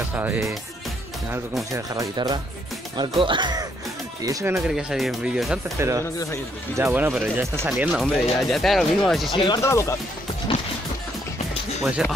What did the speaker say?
Casa de Marco, cómo se deja la guitarra. Marco, y eso que no quería salir en vídeos antes, pero... Yo no quiero salir en vídeos. Ya, bueno, pero ya está saliendo, hombre, ya te da lo mismo, sí, sí. Levanta la boca. Puede ser.